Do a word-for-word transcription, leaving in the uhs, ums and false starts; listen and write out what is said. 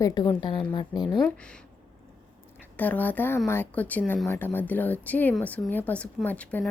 పెట్టుకుంటాను అనమాట నేను. తర్వాత మా అక్క వచ్చిందనమాట మధ్యలో వచ్చి, సుమ్య పసుపు మర్చిపోయిన.